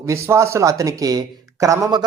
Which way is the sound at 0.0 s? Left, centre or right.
Right.